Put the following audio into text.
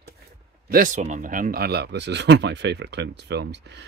This one, on the hand, I love. This is one of my favourite Clint films.